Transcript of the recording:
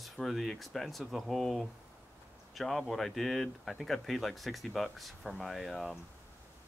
For the expense of the whole job, what I did, I think I paid like 60 bucks for my